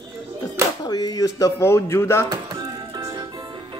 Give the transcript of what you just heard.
That's not how you use the phone, Judah.